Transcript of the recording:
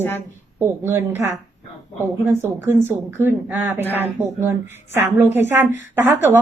ปลูกเงินค่ะ ปลูกให้มันสูงขึ้นสูงขึ้นเป็นการปลูกเงิน3 location แต่ถ้าเกิดว่า